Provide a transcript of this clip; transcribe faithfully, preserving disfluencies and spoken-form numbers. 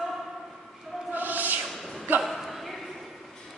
Go.